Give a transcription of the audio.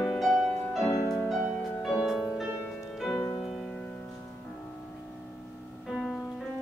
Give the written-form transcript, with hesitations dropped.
(no speech)